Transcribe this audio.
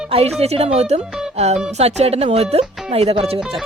ഐഷ ചേച്ചിയുടെ മുഖത്തും സച്ചുവേട്ടന്റെ മുഖത്തും മൈദ കുറച്ച് കുറച്ചൊക്കെ.